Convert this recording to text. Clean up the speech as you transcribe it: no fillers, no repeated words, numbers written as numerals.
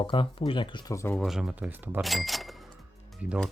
Oka. Później jak już to zauważymy, to jest to bardzo widoczne.